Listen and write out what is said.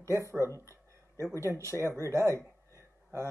Different that we didn't see every day.